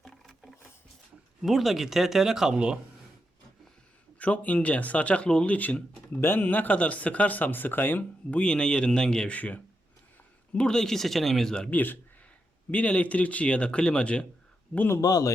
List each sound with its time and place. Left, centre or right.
1.4 s speech: centre
4.2 s speech: left
5.5 s speech: left
6.1 s speech: left
6.4 s speech: left
8.4 s speech: centre
9.3 s speech: left
10.5 s speech: centre
11.7 s speech: left
12.7 s speech: left